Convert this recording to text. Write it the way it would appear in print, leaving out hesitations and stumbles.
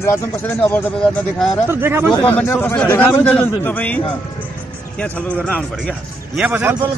कसैले नि अभद्र व्यवहार नदेखाएर तपाईँ त्यहाँ छलफल गर्न आउनु पर्यो क्या। यहाँ बसेर।